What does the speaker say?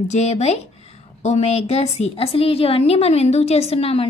J by omega C. అసలు ఇవన్నీ మనం ఎందుకు చేస్తున్నామంటే